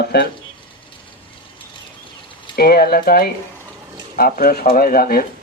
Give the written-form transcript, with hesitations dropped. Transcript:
আছেন। এই এলাকায় আপনারা সবাই জানেন।